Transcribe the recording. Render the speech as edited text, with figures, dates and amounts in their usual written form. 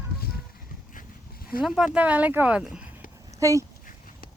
எல்லாம் பார்த்தா வேலைக்கு ஆகாது. ஹை.